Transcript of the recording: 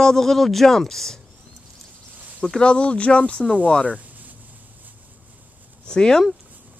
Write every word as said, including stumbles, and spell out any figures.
All the little jumps. Look at all the little jumps in the water. See 'em?